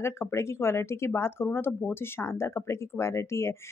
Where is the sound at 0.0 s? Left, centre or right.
Left.